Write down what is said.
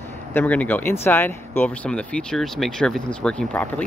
Then we're gonna go inside, go over some of the features, make sure everything's working properly.